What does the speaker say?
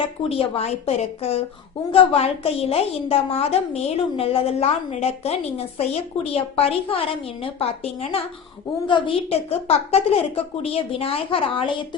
கூடிய வாய்ப்பு இருக்கு. உங்க வாழ்க்கையில இந்த மாதம் மேலும் நல்லதெல்லாம் நடக்க நீங்க செய்யக்கூடிய பரிகாரம் என்ன பார்த்தீங்கன்னா, உங்க வீட்டுக்கு பக்கத்துல இருக்கக்கூடிய விநாயகர் ஆலயத்துக்கு.